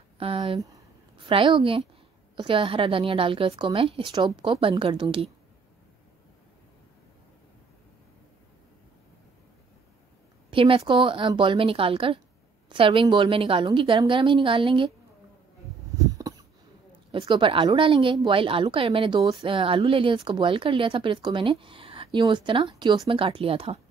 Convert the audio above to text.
Fry हो गए। उसके बाद हरा धनिया डालकर इसको मैं स्टोव को बंद कर दूँगी। फिर मैं इसको बॉल में निकाल कर सर्विंग बोल में निकालूंगी, गरम गरम ही निकाल लेंगे। उसके ऊपर आलू डालेंगे, बॉयल आलू का मैंने 2 आलू ले लिया, उसको बॉयल कर लिया था। फिर इसको मैंने यूँ उस तरह क्यूब्स में काट लिया था।